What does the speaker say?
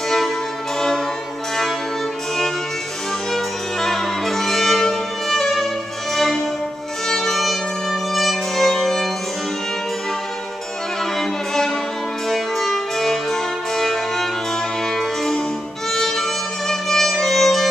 (no speech)